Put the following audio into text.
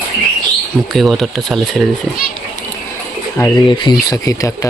মুখে কতটা চালে ছেড়ে দিছে। আর এদিকে ফিঞ্চ পাখিতে একটা।